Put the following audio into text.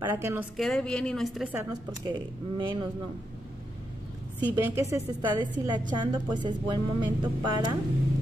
Para que nos quede bien y no estresarnos, porque menos, ¿no? Si ven que se está deshilachando, pues es buen momento para